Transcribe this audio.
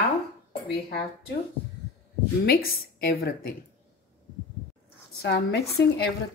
Now we have to mix everything. So I'm mixing everything.